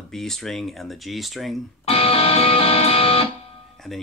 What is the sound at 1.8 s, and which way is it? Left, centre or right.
Music, left.